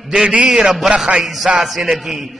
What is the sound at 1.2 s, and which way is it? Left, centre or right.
A man's voice, centre.